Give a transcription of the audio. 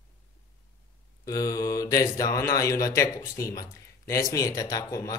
10 dana i onda tek snimat. Ne smijete tako.